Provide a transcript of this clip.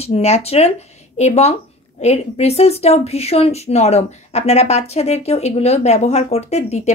Natural এবং এর ব্রিসেলসটাও ভীষণ নরম। আপনারা বাচ্চাদেরকেও এগুলো ব্যবহার করতে দিতে।